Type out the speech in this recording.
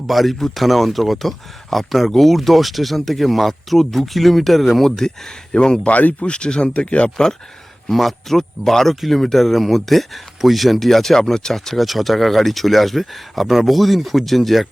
বারুইপুর থানা অন্তর্গত আপনার গৌড়দহ স্টেশন থেকে মাত্র 2 কিলোমিটারের মধ্যে এবং বারুইপুর স্টেশন থেকে আপনার মাত্র 12 কিলোমিটারের মধ্যে পজিশনটি আছে। আপনার 4 চাকা 6 চাকা গাড়ি চলে আসবে। আপনারা বহুদিন খুঁজছেন যে।